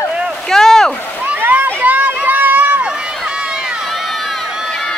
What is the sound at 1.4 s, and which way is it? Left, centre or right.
Run, right.